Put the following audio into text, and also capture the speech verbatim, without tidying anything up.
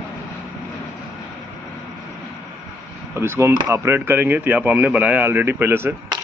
अब इसको हम ऑपरेट करेंगे तो यहाँ पर हमने बनाया ऑलरेडी पहले से।